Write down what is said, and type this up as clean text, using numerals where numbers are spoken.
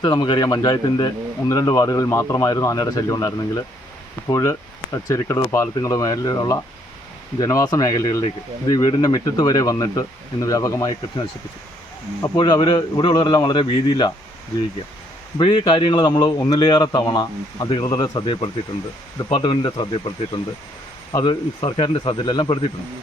നമുക്കറിയാം, പഞ്ചായത്തിന്റെ 1-2 വാർഡുകളിൽ മാത്രമായിരുന്നു ആനയുടെ ശല്യം ഉണ്ടായിരുന്നെങ്കിൽ ഇപ്പോൾ കച്ചേരിക്കടവ്, പാലത്തിങ്കടവ് മേഖലയിലുള്ള ജനവാസ മേഖലകളിലേക്ക് ഇത് ഈ വീടിന്റെ മുറ്റത്ത് വരെ വന്നിട്ട് ഇന്ന് വ്യാപകമായി കൃഷി നശിപ്പിച്ചു. അപ്പോൾ അവർ ഇവിടെയുള്ളവരെല്ലാം വളരെ ഭീതിയിലാണ് ജീവിക്കുക. അപ്പോൾ ഈ കാര്യങ്ങൾ നമ്മൾ ഒന്നിലേറെ തവണ അധികൃതരുടെ ശ്രദ്ധയിൽപ്പെടുത്തിയിട്ടുണ്ട്, ഡിപ്പാർട്ട്മെൻറ്റിന്റെ ശ്രദ്ധയിൽപ്പെടുത്തിയിട്ടുണ്ട്, അത് സർക്കാരിന്റെ ശ്രദ്ധയിലെല്ലാം പെടുത്തിയിട്ടുണ്ട്.